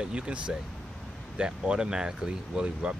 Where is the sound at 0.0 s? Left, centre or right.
Centre.